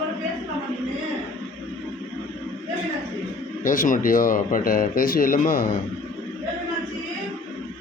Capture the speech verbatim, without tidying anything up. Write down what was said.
பேசலாமா நீனு? ஏ மீனாட்சி? பேச மாட்டியோ அப்பாட்ட? பேசுவே இல்லைம்மா. ஏ மீனாட்சி.